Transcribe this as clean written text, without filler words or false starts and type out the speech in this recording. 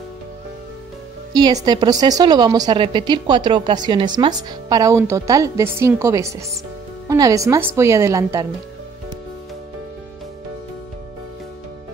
Y este proceso lo vamos a repetir 4 ocasiones más para un total de 5 veces. Una vez más voy a adelantarme.